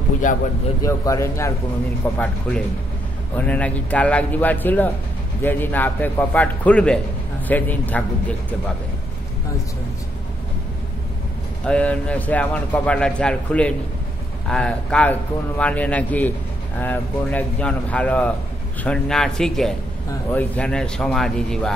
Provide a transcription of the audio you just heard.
পূজা পদ্ধতিও করেনি, আর কোনোদিন কপাট খুলেনি। ওখানে নাকি তালাক দিবার ছিল, যেদিন আপে কপাট খুলবে সেদিন ঠাকুর দেখতে পাবে। আচ্ছা আচ্ছা। ওই জন্য সে এমন কপাট আছে আর খুলেনি। আর কোন মানে নাকি কোন একজন ভালো সন্ন্যাসীকে ওইখানে সমাধি দিবা।